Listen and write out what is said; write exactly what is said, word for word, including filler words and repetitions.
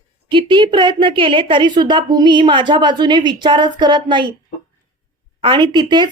किती प्रयत्न केले तरी सुद्धा भूमी माझ्या बाजूने विचारच करत नाही. आणि तिथेच.